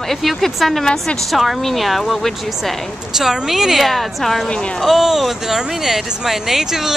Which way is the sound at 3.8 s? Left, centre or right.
Centre.